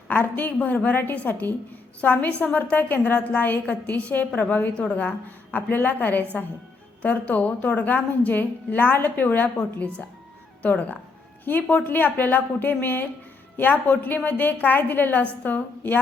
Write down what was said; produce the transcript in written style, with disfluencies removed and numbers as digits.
आर्थिक भरभराटीसाठी स्वामी समर्थ केंद्रातला एक अतिशय प्रभावी तोडगा आपल्याला करायचा आहे. तर तो तोडगा म्हणजे लाल पिवळ्या पोटलीचा तोडगा. ही पोटली आपल्याला कुठे मिळेल, या पोटलीमध्ये काय दिलेलं असतं, या